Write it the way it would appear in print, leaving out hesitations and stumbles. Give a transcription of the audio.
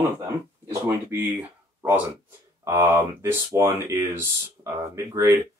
One of them is going to be rosin. This one is mid-grade.